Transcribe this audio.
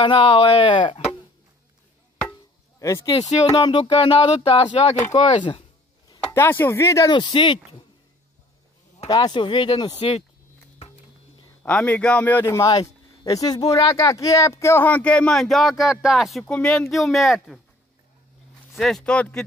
Canal é... Eu esqueci o nome do canal do Tássio, olha que coisa. Tássio Vida no Sítio. Tássio Vida no Sítio. Amigão meu demais. Esses buracos aqui é porque eu arranquei mandioca, Tássio, com menos de 1 metro. Vocês todos que